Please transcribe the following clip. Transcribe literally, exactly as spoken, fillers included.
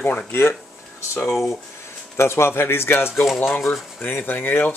Going to get. So that's why I've had these guys going longer than anything else.